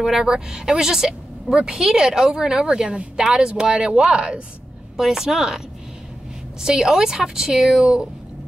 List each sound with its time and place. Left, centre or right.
0.0 s a woman's voice: centre; by 4.4 s right
4.9 s a woman's voice: centre
6.6 s a woman's voice: centre
7.8 s a woman's voice: right